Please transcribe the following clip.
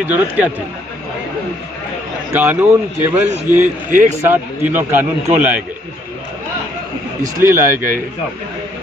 जरूरत क्या थी? कानून केवल ये एक साथ तीनों कानून क्यों लाए गए? इसलिए लाए गए।